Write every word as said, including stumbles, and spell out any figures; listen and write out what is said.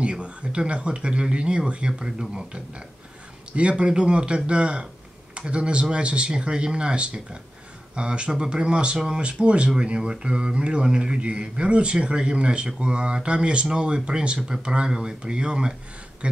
Ленивых. Это находка для ленивых, я придумал тогда. Я придумал тогда, это называется синхрогимнастика, чтобы при массовом использовании, вот миллионы людей берут синхрогимнастику, а там есть новые принципы, правила и приемы.